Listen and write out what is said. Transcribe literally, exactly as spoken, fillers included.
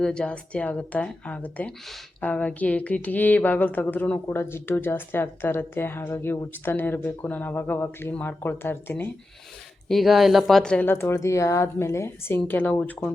ಜಾಸ್ತಿ ಆಗುತ್ತೆ ಆಗುತ್ತೆ. ಹಾಗಾಗಿ ಕಿಟಕಿ ಬಾಗಿಲು ತೆಗೆದ್ರೂ ಕೂಡ ಜಿಡ್ಡು ಜಾಸ್ತಿ ಆಗ್ತಾ ಇರುತ್ತೆ. ಹಾಗಾಗಿ ಉಜ್ತಾನೆ ಇರಬೇಕು. ನಾನು ಅವಾಗವಾಗ ಕ್ಲೀನ್ ಮಾಡ್ಕೊಳ್ತಾ ಇರ್ತೀನಿ. ಈಗ ಎಲ್ಲ ಪಾತ್ರೆ ಎಲ್ಲ ತೊಳೆದು ಆದಮೇಲೆ ಸಿಂಕೆಲ್ಲ ಉಜ್ಕೊಂಡು.